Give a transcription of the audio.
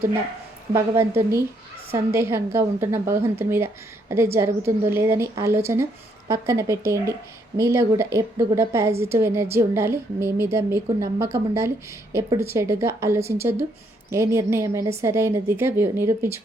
భగవంతుని సందేహంగా ఉంటున్న భగవంతుని మీద అదే జరుగుతుందో లేదని ఆలోచన పక్కన పెట్టేయండి. మీలో కూడా ఎప్పుడు కూడా పాజిటివ్ ఎనర్జీ ఉండాలి. మీ మీద మీకు నమ్మకం ఉండాలి. ఎప్పుడు చెడుగా ఆలోచించొద్దు. ఏ నిర్ణయమైనా సరైనదిగా నిరూపించు.